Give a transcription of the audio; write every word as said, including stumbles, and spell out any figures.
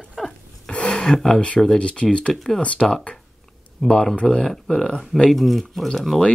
I'm sure they just used a stock bottom for that. But uh, made in, what is that, Malaysia?